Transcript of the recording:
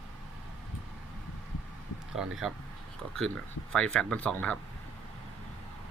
ตอนนี้ครับ ก็ขึ้นไฟแฟลชมันส่องนะครับ